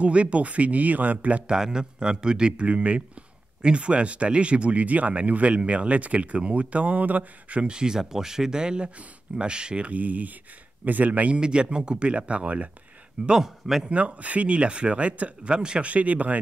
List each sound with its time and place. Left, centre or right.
0.0 s speech: right
1.5 s speech: centre
7.7 s speech: centre
9.8 s speech: right
11.3 s speech: right
13.4 s speech: centre
13.8 s speech: right
15.5 s speech: right
15.9 s speech: right